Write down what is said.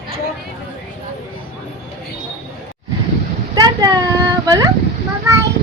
Tata বলো। By.